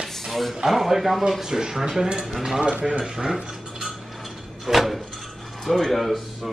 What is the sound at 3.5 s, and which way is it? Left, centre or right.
Mechanisms, centre.